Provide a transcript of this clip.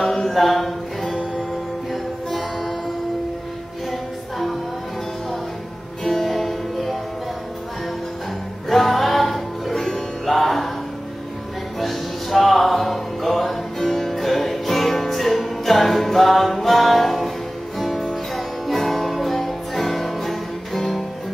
ำลัง กับเรา ทั้งสองคนเธอเรียกมันว่าความ รักหรือเปล่า มันชอบกล เคยคิดถึงกันบ้างไหม เคยเหงาหัวใจ